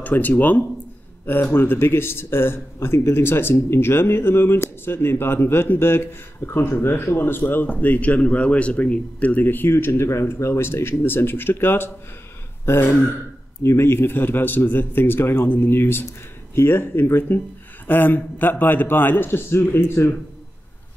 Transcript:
21, one of the biggest, I think, building sites in Germany at the moment, certainly in Baden-Württemberg, a controversial one as well. The German railways are building a huge underground railway station in the centre of Stuttgart. You may even have heard about some of the things going on in the news here in Britain. That by the by, let's just zoom into